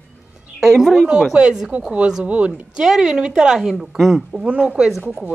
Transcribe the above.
Imvura Ubu ni y'Ukuboza. Ukwezi k'Ukuboza ubundi. Kera ibintu bitarahinduka. Ubu ni ukwezi k'Ukuboza.